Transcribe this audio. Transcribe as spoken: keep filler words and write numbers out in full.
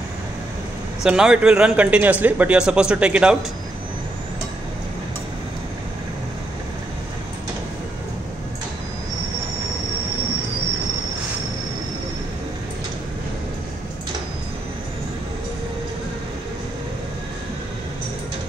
So now it will run continuously, but you are supposed to take it out.